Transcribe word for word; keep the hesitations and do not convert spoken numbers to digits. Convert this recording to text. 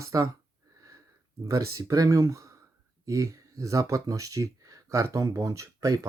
W wersji premium i za płatności kartą bądź PayPal.